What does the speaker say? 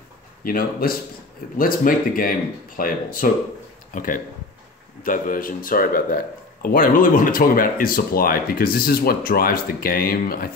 You know, let's make the game playable. So, okay, diversion. Sorry about that. What I really want to talk about is supply, because this is what drives the game. I